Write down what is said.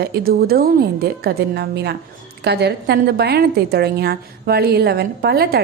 இது உதவும் என்று கதிர் நம்பினான். கதிர் தனது பயணத்தை தொடங்கினான். வழியில் அவன் பல